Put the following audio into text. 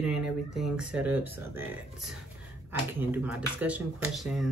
And everything set up so that I can do my discussion questions.